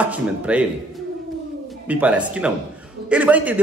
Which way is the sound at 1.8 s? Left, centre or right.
Centre.